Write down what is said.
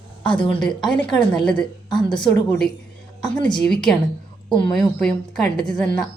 അതുകൊണ്ട് അതിനേക്കാളും നല്ലത് അന്തസ്സോടു കൂടി അങ്ങനെ ജീവിക്കുകയാണ്. ഉമ്മയും ഉപ്പയും കണ്ടെത്തി തന്ന.